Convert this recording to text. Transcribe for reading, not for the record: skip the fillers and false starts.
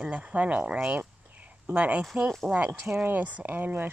In the funnel, right? But I think Lactarius and